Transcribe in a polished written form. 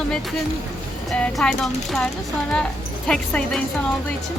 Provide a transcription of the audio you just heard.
Metin kaydolmuşlardı. Sonra tek sayıda insan olduğu için.